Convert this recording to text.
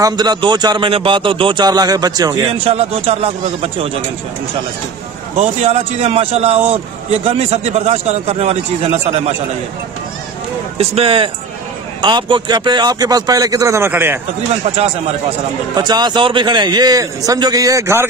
अल्हम्दुलिल्लाह 2-4 महीने बाद तो 2-4 लाख के बच्चे होंगे। इंशाल्लाह 2-4 लाख रुपए के बच्चे हो जाएंगे इंशाल्लाह। इसके बहुत ही आला चीज़ है माशाल्लाह, और ये गर्मी सर्दी बर्दाश्त करने वाली चीज़ है, नस्ल है माशाल्लाह। ये इसमें आपको आपके पास पहले कितने जानवर खड़े हैं? तकरीबन 50 है हमारे पास अल्हम्दुलिल्लाह। 50 और भी खड़े हैं। ये समझो कि ये घर।